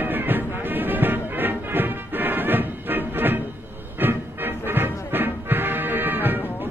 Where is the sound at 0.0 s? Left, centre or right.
Right.